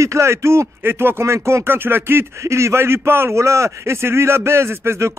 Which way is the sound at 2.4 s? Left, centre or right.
Right.